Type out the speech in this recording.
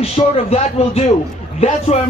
Short of that will do. That's why I'm